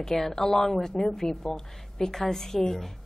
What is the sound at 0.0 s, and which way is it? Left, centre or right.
A man's voice, centre.